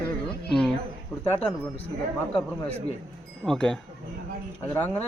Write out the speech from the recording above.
ఇప్పుడు తేటాను పోండి Sridhar, Markapuram SBI. Okay. అది రాగానే.